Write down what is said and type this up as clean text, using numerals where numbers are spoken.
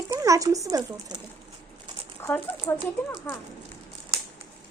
Açması da zor tabii. Karton paketini ha.